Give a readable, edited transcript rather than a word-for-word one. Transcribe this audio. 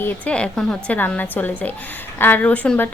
গিয়েছে, এখন হচ্ছে রান্না চলে যায়। আর রসুন বাটা।